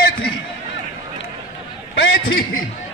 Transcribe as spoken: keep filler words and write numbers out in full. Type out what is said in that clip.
ٿي ٻئي ٿي.